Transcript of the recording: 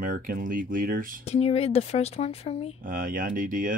American League leaders. Can you read the first one for me? Yandy Diaz.